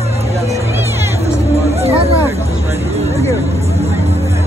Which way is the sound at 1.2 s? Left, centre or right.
Right.